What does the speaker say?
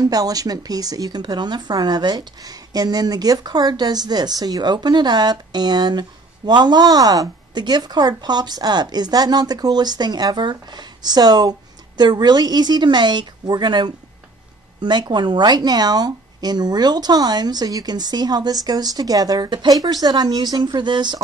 Embellishment piece that you can put on the front of it. And then the gift card does this. So you open it up and voila, the gift card pops up. Is that not the coolest thing ever? So they're really easy to make. We're going to make one right now in real time so you can see how this goes together. The papers that I'm using for this